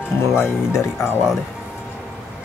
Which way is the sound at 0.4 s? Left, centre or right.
Left.